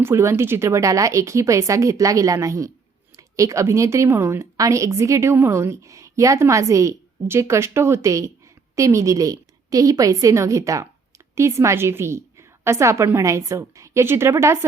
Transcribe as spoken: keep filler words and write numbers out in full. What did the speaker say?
फुलवंती चित्रपटाला एकही पैसा घेतला गेला नाही. एक अभिनेत्री म्हणून आणि एक्झिक्युटिव्ह म्हणून यात माझे जे कष्ट होते ते मी दिले, तेही पैसे न घेता. तीच माझी फी असं आपण म्हणायचं. या चित्रपटात.